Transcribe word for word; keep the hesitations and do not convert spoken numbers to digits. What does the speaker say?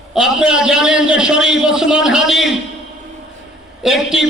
আপনারা জানেন যে শরীফ ওসমান হাদির একটি।